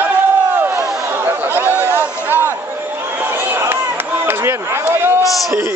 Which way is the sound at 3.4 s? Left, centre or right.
Right.